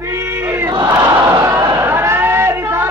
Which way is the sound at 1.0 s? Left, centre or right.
Right.